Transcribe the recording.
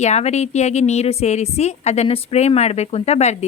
ಯಾವ ರೀತಿಯಾಗಿ ನೀರು ಸೇರಿಸಿ ಅದನ್ನು ಸ್ಪ್ರೇ ಮಾಡಬೇಕು ಅಂತ.